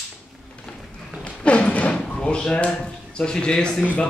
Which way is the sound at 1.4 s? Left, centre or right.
Left.